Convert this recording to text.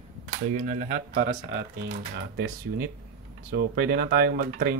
So yun na lahat para sa ating test unit. So pwede na tayong mag-train.